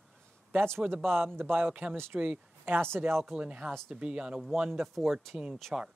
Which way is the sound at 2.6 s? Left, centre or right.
Right.